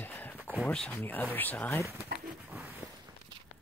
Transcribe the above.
Of course, on the other side.